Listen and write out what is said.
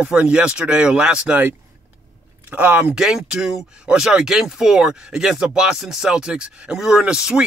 Girlfriend yesterday or last night. Game 4 against the Boston Celtics, and we were in a suite.